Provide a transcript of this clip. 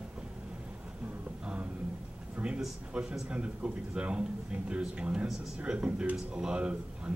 For me, this question is kind of difficult because I don't think there's one ancestor. I think there's a lot of